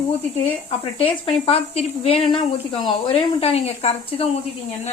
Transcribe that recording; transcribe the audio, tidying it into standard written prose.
ஊற்றிட்டு அப்புறம் டேஸ்ட் பண்ணி பார்த்து திருப்பி வேணும்னா ஊற்றிக்கோங்க. ஒரே முட்டா நீங்கள் கரைச்சி தான் ஊற்றிட்டீங்கன்னா.